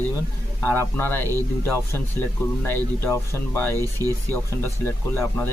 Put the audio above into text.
দিবেন। আর আপনারা এই দুইটা অপশান সিলেক্ট করবেন না, এই দুইটা অপশান বা এই সিএসসি অপশানটা সিলেক্ট করলে আপনাদের।